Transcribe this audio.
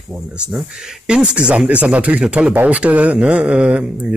Worden ist. Ne? Insgesamt ist das natürlich eine tolle Baustelle. Ne?